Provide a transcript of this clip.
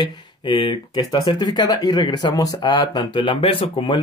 Que está certificada y regresamos a tanto el anverso como el